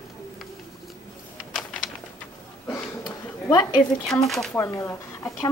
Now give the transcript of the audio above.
What is a chemical formula? A